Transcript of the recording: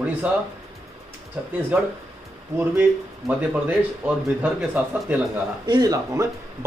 उड़ीसा, छत्तीसगढ़, पूर्वी मध्य प्रदेश और विदर्भ के साथ साथ तेलंगाना, इन इलाकों में।